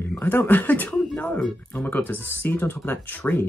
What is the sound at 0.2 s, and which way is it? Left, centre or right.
Speech, left.